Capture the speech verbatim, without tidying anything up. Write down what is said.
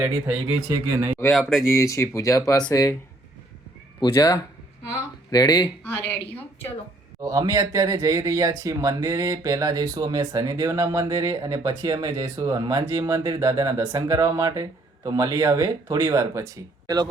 Ready થઈ ગઈ છે કે નહીં. હવે આપણે જઈએ છીએ પૂજા પાસે. પૂજા? હા. રેડી? હા, રેડી હો, ચલો. તો અમે અત્યારે જઈ રહ્યા છીએ મંદિરે. પહેલાં જઈશું અમે શનિદેવના મંદિરે અને પછી અમે જઈશું હનુમાનજી મંદિર દાદાના દર્શન કરવા માટે. તો મળીએ હવે થોડી વાર પછી. એ લોકો.